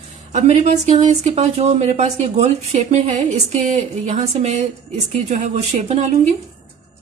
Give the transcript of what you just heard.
अब मेरे पास यहाँ इसके पास जो मेरे पास ये गोल शेप में है, इसके यहाँ से मैं इसकी जो है वो शेप बना लूंगी।